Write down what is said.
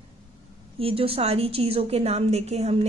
ये जो सारी चीज़ों के नाम देखे हमने।